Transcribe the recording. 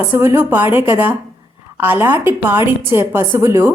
పశువులు పాడే కదా. అలాంటి పాడిచ్చే పశువులు.